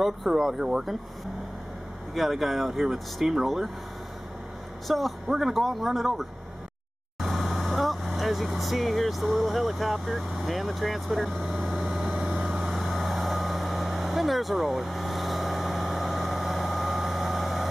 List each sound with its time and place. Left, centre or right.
0.0 s speech: centre
2.1 s speech: centre
4.8 s speech: centre
7.2 s vehicle: centre